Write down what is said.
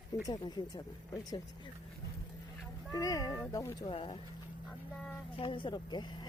괜찮아, 괜찮아. 옳지, 옳지. 그래, 너무 좋아. 엄마. 자연스럽게.